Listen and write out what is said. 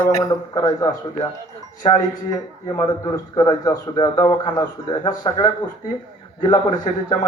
मंडप करायचा असू द्या, शाळेची इमारत दुरुस्त करायची असू द्या, दवाखाना असू द्या, ह्या सगळ्या गोष्टी जिल्हा परिषदेच्या.